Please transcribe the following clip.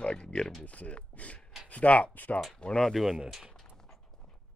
I can get him to sit. Stop, stop. We're not doing this.